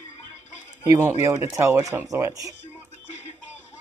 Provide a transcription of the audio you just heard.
You won't be able to tell which one's which.